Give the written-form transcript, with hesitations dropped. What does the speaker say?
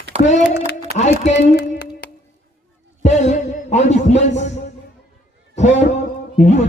Where I can tell on this month for youth.